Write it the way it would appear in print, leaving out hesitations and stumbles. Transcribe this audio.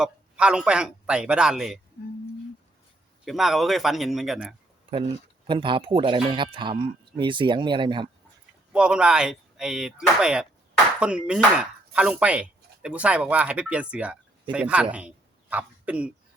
พาลงไปทางไต่บาดาลเลย เกิดมาก็บ่เคยฝันเห็นเหมือนกันนะ เพิ่นพาพูดอะไรไหมครับ ถามมีเสียงมีอะไรไหมครับ บอกเพิ่นว่าไอ้ลงไปอ่ะคนไม่ยิ่งอ่ะพาลงไป แต่ผู้ชายบอกว่าให้ไปเปลี่ยนเสื้อ ไปเปลี่ยนเสื้อ ใส่ผ้านให้ผับเป็น